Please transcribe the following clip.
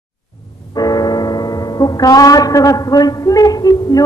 У каждого свой смех и слезы.